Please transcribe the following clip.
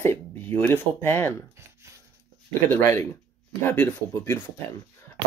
It's a beautiful pen. Look at the writing. Not beautiful, but beautiful pen.